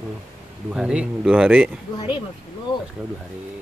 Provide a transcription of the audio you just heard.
2 hari. 2 hari. 2 hari 15 kilo. 15 kilo 2 hari.